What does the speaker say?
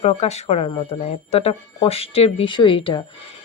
প্রকাশ করার মতো না, এতটা কষ্টের বিষয় এটা।